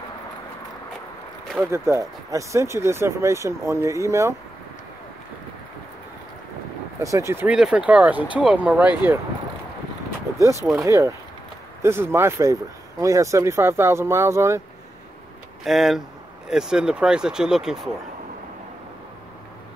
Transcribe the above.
Look at that. I sent you this information on your email. I sent you three different cars, and two of them are right here. But this one here, this is my favorite. Only has 75,000 miles on it, and it's in the price that you're looking for.